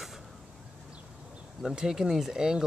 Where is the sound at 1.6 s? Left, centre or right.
Centre.